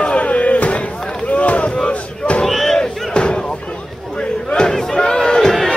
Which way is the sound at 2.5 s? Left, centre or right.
Centre.